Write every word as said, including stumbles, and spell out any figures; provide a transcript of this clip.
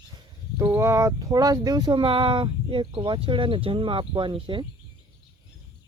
તો આ થોડા જ દિવસોમાં એક વાછરડાને જન્મ આપવાની છે.